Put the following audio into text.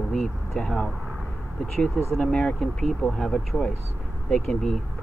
Leap to hell. The truth is that American people have a choice. They can be